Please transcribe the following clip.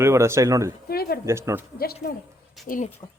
ತುಳಿಬಾರ್ದು ಅಷ್ಟೇ. ಇಲ್ಲಿ ನೋಡಿ. ತುಳಿಬಾರ್ದು. ಜಸ್ಟ್ ನೋಡಿ. ಜಸ್ಟ್ ನೋಡು, ಇಲ್ಲಿ ನಿಂತ್ಕೊ.